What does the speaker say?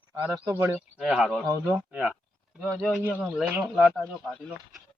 આ રસ્તો પડ્યો. એ હારો. આવજો. એ હા. જો જો, અહીંયા લઈ લો લાટા, જો કાઢી લો.